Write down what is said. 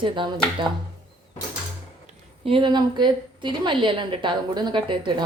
ചെയ്താൽ മതി കേട്ടോ. ഇനി ഇത് നമുക്ക് ഇത്തിരി മല്ലിയില ഉണ്ട് കേട്ടോ, അതും കൂടി ഒന്ന് കട്ട് ചെയ്തിടാം.